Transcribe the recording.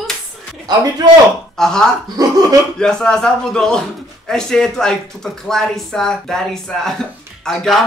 A my čo? Aha, ja som vás zabudol. Ešte je tu aj tuto Clarissa, Darisa a.